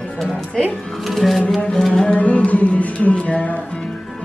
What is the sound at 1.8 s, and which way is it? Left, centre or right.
Music, centre.